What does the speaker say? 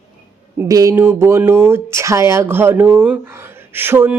বেণু বন ছায়া ঘন।